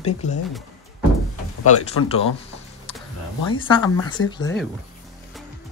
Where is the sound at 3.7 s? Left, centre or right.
Centre.